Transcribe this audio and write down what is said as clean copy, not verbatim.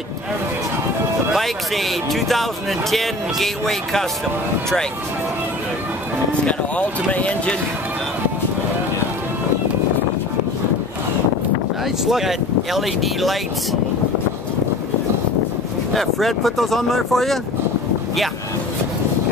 The bike's a 2010 Gateway Custom Trike. It's got an Ultima engine. Nice look. It's got LED lights. Yeah, Fred put those on there for you? Yeah.